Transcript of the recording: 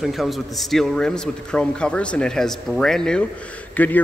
One comes with the steel rims with the chrome covers, and it has brand new Goodyear